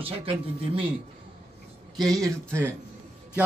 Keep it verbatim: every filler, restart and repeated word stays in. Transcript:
Έκανε την τιμή και ήρθε.